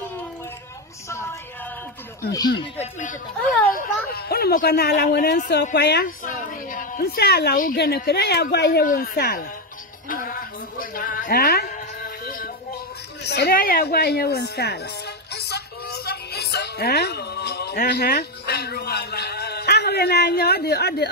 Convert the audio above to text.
Unu makwa na ala nwere nsọ kwa ya? Nsọ ala wụ gịnị? Kedu ya gwa ihe wụ nsọ ala? Ee? Kedu ya gwa ihe wụ nsọ ala? Ee? Aha. Ahụghị n'anya ọ dị.